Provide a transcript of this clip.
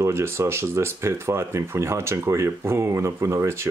Dođe sa 65 vatnim punjačem koji je puno, puno veći.